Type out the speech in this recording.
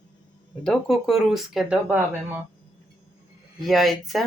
До кукурузки додамо яйця.